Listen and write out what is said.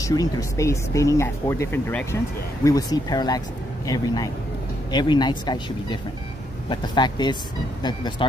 Shooting through space, spinning at 4 different directions, we will see parallax every night. Every night sky should be different. But the fact is, the star